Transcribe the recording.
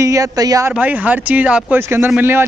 है तैयार भाई, हर चीज़ आपको इसके अंदर मिलने वाली।